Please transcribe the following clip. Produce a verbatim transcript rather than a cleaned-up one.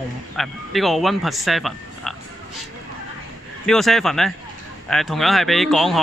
誒呢個 OnePlus Seven 啊，呢個 Seven 咧誒同樣係俾港行。